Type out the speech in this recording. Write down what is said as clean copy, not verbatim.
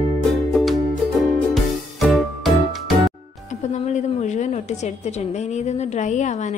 അപ്പോൾ നമ്മളിത് മുഴുവൻ ഒട്ടിച്ചെടുത്തിട്ടുണ്ട്. ഇനി ഇതൊന്ന് ഡ്രൈ ആവാനായിട്ട്.